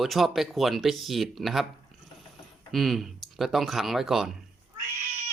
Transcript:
ชอบไปข่วนไปขีดนะครับ ก็ต้องขังไว้ก่อน